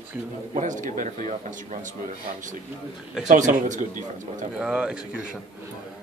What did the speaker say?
Excuse me. What has to get better for the offense to run smoother, obviously? Some of it's good defense, but execution.